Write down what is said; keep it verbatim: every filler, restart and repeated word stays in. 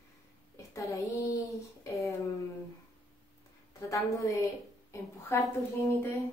Estar ahí, eh, tratando de empujar tus límites.